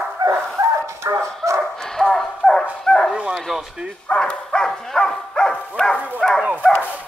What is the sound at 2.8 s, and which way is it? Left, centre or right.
Dog, centre.